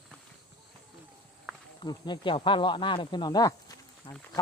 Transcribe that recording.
แม่แก้วพาเลาะหน้าเด้อพี่น้องเด้อ